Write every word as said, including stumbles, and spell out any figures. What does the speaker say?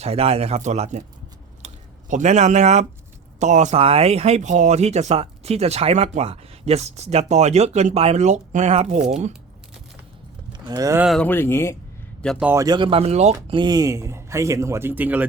ใช้ได้นะครับ ตัวรัดเนี่ย ผมแนะนำนะครับ ต่อสายให้พอที่จะสะที่จะใช้มากกว่า อย่าอย่าต่อเยอะเกินไปมันรกนะครับผม เออ ต้องพูดอย่างนี้ อย่าต่อเยอะเกินไปมันรกนี่ ให้เห็นหัวจริง ๆ กันเลย